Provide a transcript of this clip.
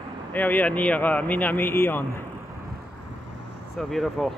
Here we are near Minami Aeon. So beautiful.